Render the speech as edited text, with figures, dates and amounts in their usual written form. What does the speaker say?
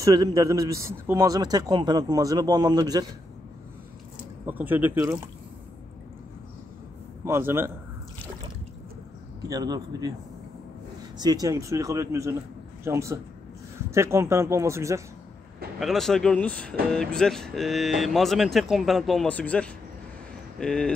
Sürelim, derdimiz bitsin. Bu malzeme tek komponent bir malzeme. Bu anlamda güzel. Bakın şöyle döküyorum. Malzeme gider doğru gidiyor. Zeytinyağı gibi suyu kabul etmiyor üzerine. Camsı. Tek komponentli olması güzel. Arkadaşlar gördünüz. Güzel. Malzemenin tek komponentli olması güzel.